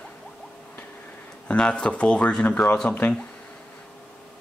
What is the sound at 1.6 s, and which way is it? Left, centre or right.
Speech, centre.